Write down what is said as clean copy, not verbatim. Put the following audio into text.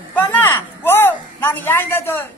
பண்ணா ஓ, நாங்க ஏன் இந்த